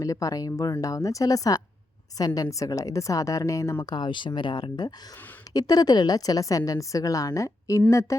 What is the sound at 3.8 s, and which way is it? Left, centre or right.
Speech, left.